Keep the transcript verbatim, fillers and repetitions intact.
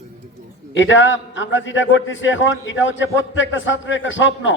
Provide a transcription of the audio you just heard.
এটা আমরা যেটা করতেছি এখন, এটা হচ্ছে প্রত্যেকটা ছাত্রের একটা স্বপ্ন।